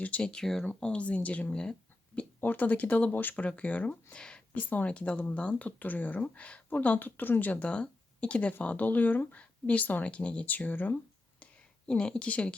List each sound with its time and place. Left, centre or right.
0.2 s speech: centre
4.2 s a sound: centre
4.7 s speech: left
11.9 s speech: centre